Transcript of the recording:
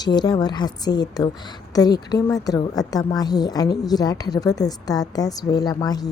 चेहऱ्यावर हास्य येतं. तर इकडे मात्र आता माही आणि इरा ठरवत असतात. त्याच वेळेला माही.